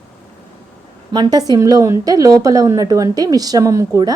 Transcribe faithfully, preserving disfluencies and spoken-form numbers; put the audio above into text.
మంట సిమ్లో ఉంటే లోపల ఉన్నటువంటి మిశ్రమం కూడా.